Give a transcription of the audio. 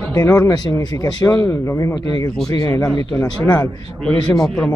De enorme significación, lo mismo tiene que ocurrir en el ámbito nacional. Por eso hemos promovido.